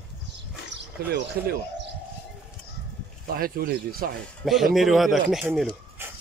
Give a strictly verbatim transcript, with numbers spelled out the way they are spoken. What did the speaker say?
خليوه خليوه. صحيت وليدي صحيت. نحي النيلو هذاك، نحي النيلو.